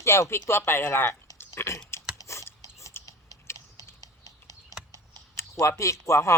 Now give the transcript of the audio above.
แจ่วพริกทั่วไปนั่นแหละ ขัวพริกขัวหอ